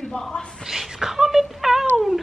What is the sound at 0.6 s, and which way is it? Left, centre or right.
Speech, centre.